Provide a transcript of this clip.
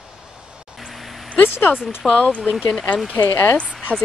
This 2012 Lincoln MKS has